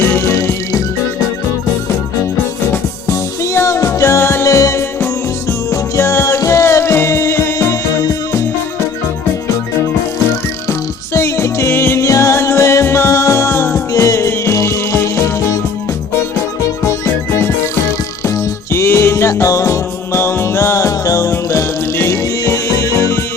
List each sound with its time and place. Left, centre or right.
0.0 s music: left
2.7 s music: left
10.7 s music: left
18.3 s music: left